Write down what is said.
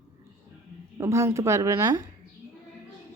ও ভাঙতে পারবে না।